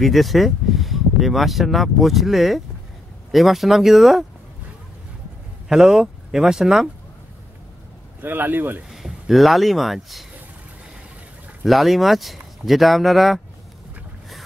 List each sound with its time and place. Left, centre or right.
0.0 s speech: centre
5.7 s speech: centre
8.2 s speech: right
8.9 s speech: centre
11.6 s speech: centre